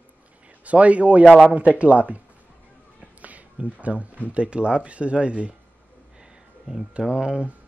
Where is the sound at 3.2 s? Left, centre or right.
Right.